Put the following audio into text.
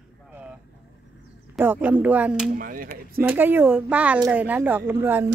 ดอกลำดวน ประมาณนี้ครับ มันก็อยู่บ้านเลยนะ ดอกลำดวน